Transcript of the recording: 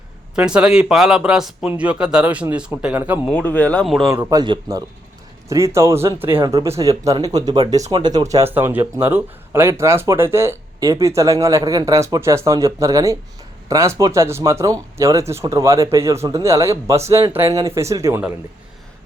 Friends, అలాగే ఈ పాలబ్రాస్ పుంజు యొక్క ధర విషయం తీసుకుంటే కనుక 3,300 రూపాయలు చెప్తున్నారు. 3,300 రూపీస్గా చెప్తున్నారండి. కొద్దిగా డిస్కౌంట్ అయితే కూడా చేస్తామని చెప్తున్నారు. అలాగే ట్రాన్స్పోర్ట్ అయితే ఏపీ, తెలంగాణ ఎక్కడికైనా ట్రాన్స్పోర్ట్ చేస్తామని చెప్తున్నారు. కానీ ట్రాన్స్పోర్ట్ ఛార్జెస్ మాత్రం ఎవరైతే తీసుకుంటారో వారే పే చేయాల్సి ఉంటుంది. అలాగే బస్ కానీ ట్రైన్ కానీ ఫెసిలిటీ ఉండాలండి.